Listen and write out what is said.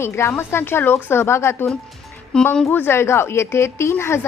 ग्रामस्थांच्या लोकसहभागातून मंगू जळगाव येथे 3000.